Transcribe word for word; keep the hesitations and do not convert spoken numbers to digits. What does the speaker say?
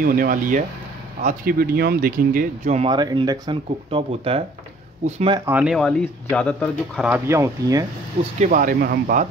होने वाली है। आज की वीडियो हम देखेंगे जो हमारा इंडक्शन कुकटॉप होता है उसमें आने वाली ज़्यादातर जो खराबियाँ होती हैं उसके बारे में हम बात।